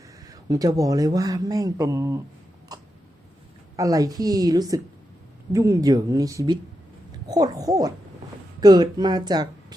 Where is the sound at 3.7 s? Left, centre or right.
Centre.